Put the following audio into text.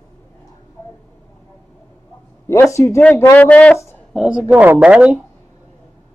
Yes, you did, Goldust. How's it going, buddy?